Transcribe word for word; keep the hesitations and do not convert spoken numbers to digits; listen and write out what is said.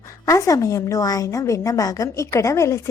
ఆ సమయంలో ఆయన వెన్న భాగం ఇక్కడ వెలసి.